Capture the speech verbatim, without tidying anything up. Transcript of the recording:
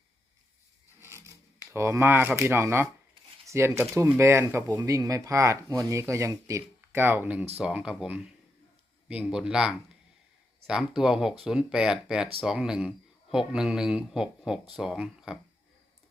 ต่อมาครับพี่น้องเนาะเซียนกระทุ่มแบนครับผมวิ่งไม่พลาดงวดนี้ก็ยังติด เก้าหนึ่งสอง ครับผม วิ่งบนล่าง สามตัว หกศูนย์แปด แปดสองหนึ่ง หกหนึ่งหนึ่ง หกหกสอง ครับ